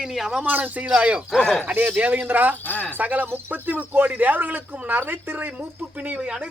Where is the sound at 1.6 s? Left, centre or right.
Right.